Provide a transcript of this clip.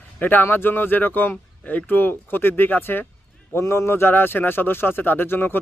এটা আমার জন্য যেরকম একটু ক্ষতির দিক আছে, অন্য অন্য যারা সেনা সদস্য আছে তাদের জন্য।